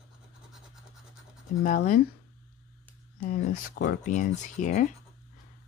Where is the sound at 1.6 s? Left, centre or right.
Left.